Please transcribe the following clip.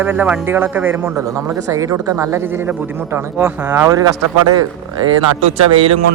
വല്ല വണ്ടികളൊക്കെ വരുമ്പോണ്ടല്ലോ നമ്മൾക്ക് സൈഡ് കൊടുക്കാൻ നല്ല രീതിയിലുള്ള ബുദ്ധിമുട്ടാണ്. അപ്പോൾ ആ ഒരു കഷ്ടപ്പാട് നട്ടുച്ച വെയിലും കൊണ്ട്.